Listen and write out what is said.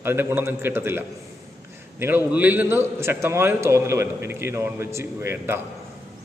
അതിന്റെ ഗുണം നിങ്ങൾക്ക് കിട്ടത്തില്ല. നിങ്ങളുടെ ഉള്ളിൽ നിന്ന് ശക്തമായ തോന്നൽ വരണം, എനിക്ക് നോൺ വെജ് വേണ്ട.